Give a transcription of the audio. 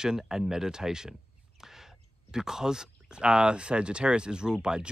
And meditation. Because Sagittarius is ruled by